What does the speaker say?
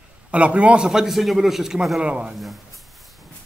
Allora, prima cosa, fai disegno veloce schemati alla lavagna.